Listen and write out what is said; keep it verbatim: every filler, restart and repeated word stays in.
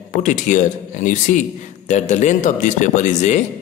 Put it here and you see that the length of this paper is A.